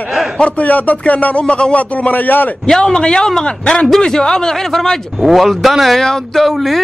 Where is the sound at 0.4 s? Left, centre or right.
Left.